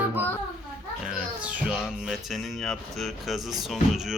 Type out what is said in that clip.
Evet, şu an Mete'nin yaptığı kazı sonucu.